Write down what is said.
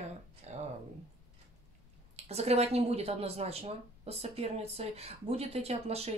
Закрывать не будет однозначно с соперницей. Будет эти отношения.